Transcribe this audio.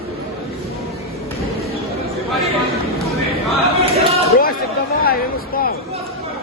Ростик, давай, він устав.